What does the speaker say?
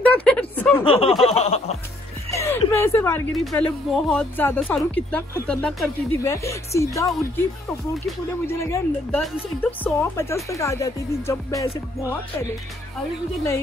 150। मैं ऐसे बार्गेनिंग पहले बहुत ज़्यादा सारू कितना खतरनाक करती थी मैं, सीधा उनकी कपड़ों की पूरे मुझे लगा 10 एकदम 150 तक आ जाती थी जब मैं ऐसे बहुत पहले। अभी मुझे नहीं।